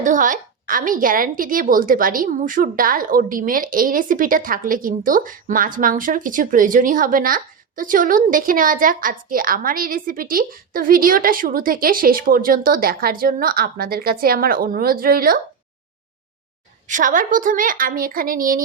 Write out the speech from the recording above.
হয়। আমি গ্যারান্টি দিয়ে বলতে পারি, মুসুর ডাল ও ডিমের এই রেসিপিটা থাকলে কিন্তু মাছ মাংসর কিছু প্রয়োজনই হবে না। তো চলুন দেখে নেওয়া যাক আজকে আমার এই রেসিপিটি। তো ভিডিওটা শুরু থেকে শেষ পর্যন্ত দেখার জন্য আপনাদের কাছে আমার অনুরোধ রইল। সবার প্রথমে আমি এখানে নিয়ে